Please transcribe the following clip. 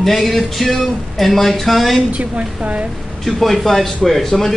Negative 2, and my time? 2.5. 2.5 squared. Someone do